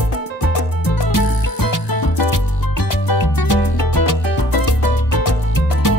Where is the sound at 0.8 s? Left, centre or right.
Left.